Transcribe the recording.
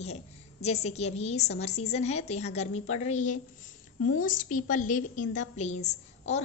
है। जैसे कि अभी समर सीज़न है तो यहाँ गर्मी पड़ रही है। Most people live in the plains. और।